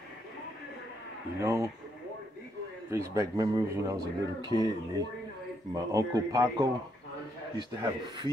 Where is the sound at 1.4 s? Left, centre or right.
Centre.